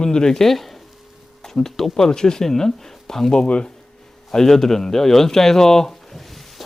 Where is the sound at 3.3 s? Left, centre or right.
Left.